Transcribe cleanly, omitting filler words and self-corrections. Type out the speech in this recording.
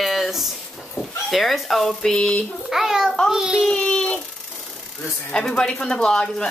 There's Opie. Hi, Opie. Opie. Everybody from the vlog is.